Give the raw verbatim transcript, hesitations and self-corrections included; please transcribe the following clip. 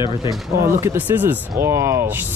Everything. Oh, look at the scissors. Whoa.